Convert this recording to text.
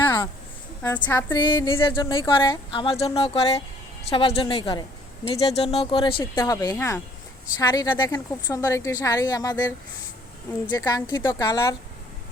হ্যাঁ, ছাত্রী নিজের জন্যই করে, আমার জন্য করে, সবার জন্যই করে, নিজের জন্য করে শিখতে হবে। হ্যাঁ, শাড়িটা দেখেন খুব সুন্দর একটি শাড়ি, আমাদের যে কাঙ্ক্ষিত কালার।